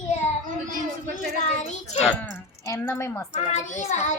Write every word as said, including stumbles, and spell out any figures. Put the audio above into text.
એમને મેં મસ્ત લાગે ડ્રેસમાં.